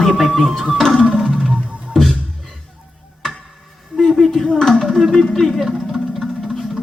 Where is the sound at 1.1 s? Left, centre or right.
Centre.